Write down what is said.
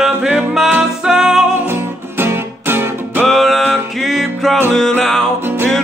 I've hit my soul, but I keep crawling out.